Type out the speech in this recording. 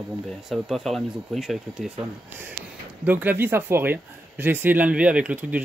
Bon ben ça veut pas faire la mise au point, je suis avec le téléphone. Donc la vis a foiré. J'ai essayé de l'enlever avec le truc de